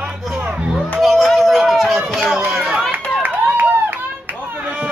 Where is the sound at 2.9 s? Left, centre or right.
Right.